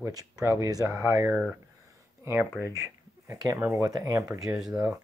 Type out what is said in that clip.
Which probably is a higher amperage. I can't remember what the amperage is though.